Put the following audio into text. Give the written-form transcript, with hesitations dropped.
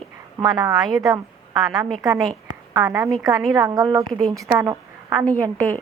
మన ఆయుధం అనామికనే, అనామికని రంగంలోకి దించుతాను అని అంటే.